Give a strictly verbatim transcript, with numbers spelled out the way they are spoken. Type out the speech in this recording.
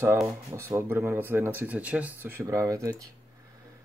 Losovat budeme dvacet jedna třicet šest, což je právě teď.